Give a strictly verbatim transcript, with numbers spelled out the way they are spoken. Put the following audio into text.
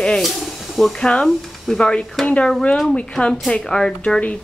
Will come. We've already cleaned our room. We come take our dirty